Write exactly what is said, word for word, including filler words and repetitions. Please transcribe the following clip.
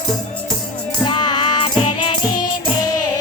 બેનની.